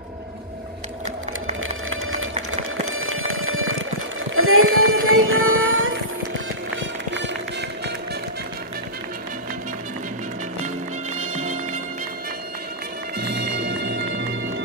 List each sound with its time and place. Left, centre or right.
1.6 s a sound: right
2.9 s alarm clock: right
4.4 s synthetic singing: right
6.8 s run: right
11.4 s music: right
13.2 s music: right